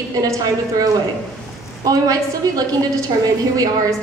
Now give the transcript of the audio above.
And a time to throw away. While we might still be looking to determine who we are as